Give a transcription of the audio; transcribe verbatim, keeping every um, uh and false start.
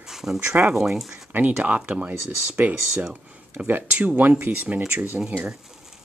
When I'm traveling, I need to optimize this space, so I've got two One Piece miniatures in here.